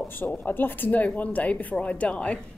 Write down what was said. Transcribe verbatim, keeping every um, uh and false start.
Sure. I'd love to know one day before I die.